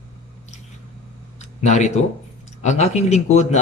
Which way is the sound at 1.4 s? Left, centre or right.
Left.